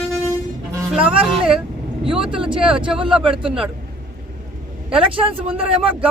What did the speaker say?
ఫ్లవర్ని యూత్ల చెవుల్లో పెడుతున్నాడు. ఎలక్షన్స్ ముందరేమో.